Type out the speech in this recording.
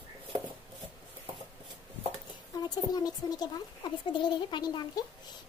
और अच्छे से यह मिक्स होने के बाद अब इसको धीरे धीरे पानी डाल के।